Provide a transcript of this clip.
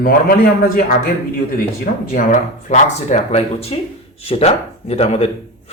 Normally আমরা যে আগের ভিডিওতে দেখেছিলাম যে আমরা ফ্লাক্স যেটা অ্যাপ্লাই করছি সেটা যেটা আমাদের।